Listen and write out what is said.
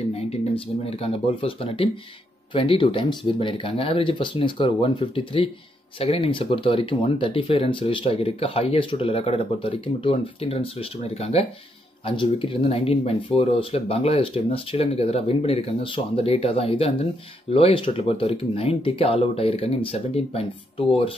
19 times win பண்ணியிருக்காங்க. Pavul first பண்ண team 22 times win பண்ணியிருக்காங்க. Average first inning score 153. Second இன்னிங்ஸை பொறுத்த வரைக்கும் 135 ரன்ஸ் ரெஜிஸ்டர் ஆகியிருக்கு. ஹையஸ்ட் டோட்டல் ரெக்கார்டை பொறுத்த வரைக்கும் 215 ரன்ஸ் ரெஜிஸ்டர் பண்ணியிருக்காங்க. 5 விக்கெட் இருந்து 19.4 ஓவர்ஸில் பங்களாதேஷ் டீம் தான் ஸ்ரீலங்காக்கு எதிராக வின் பண்ணியிருக்காங்க. ஸோ அந்த டேட்டா தான் இது. And then lowest total பொறுத்த வரைக்கும் 90க்கு ஆல் அவுட் ஆயிருக்காங்க இன் 17.2 ஓவர்ஸ்.